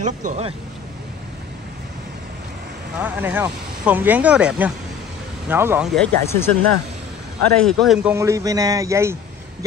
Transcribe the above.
Lóc cửa này. Đó, anh em thấy không? Form dáng rất là đẹp nha. Nhỏ gọn dễ chạy xinh xinh ha. Ở đây thì có thêm con Livina dây.